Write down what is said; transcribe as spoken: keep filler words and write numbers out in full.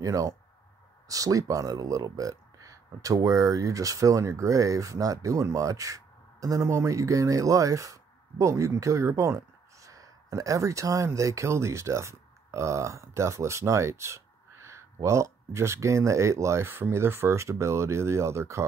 You know, sleep on it a little bit to where you're just filling your grave, not doing much, and then the moment you gain eight life, boom, you can kill your opponent. And every time they kill these death, uh, Deathless Knights, well, just gain the eight life from either first ability or the other card.